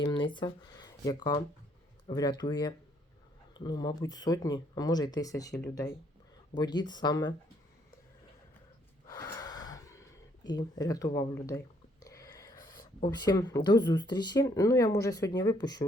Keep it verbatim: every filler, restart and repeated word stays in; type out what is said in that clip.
Таємниця, яка врятує, ну, мабуть, сотні, а може, й тисячі людей. Бо дід саме і рятував людей. В общем, до зустрічі. Ну, я, може, сьогодні випущу.